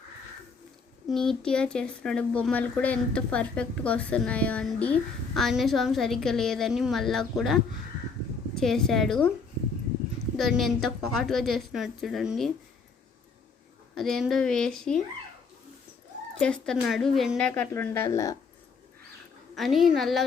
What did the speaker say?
నీట్గా చేస్తున్నాడు. బొమ్మలు కూడా ఎంత పర్ఫెక్ట్గా వస్తున్నాయో అండి. ఆంజనేయ స్వామి సరిగ్గా లేదని మళ్ళా కూడా చేశాడు. దాన్ని ఎంత ఫాస్ట్గా చేస్తున్నాడు చూడండి. అదేందో వేసి చేస్తున్నాడు. ఎండాక అట్లా ఉండాల అని నల్ల.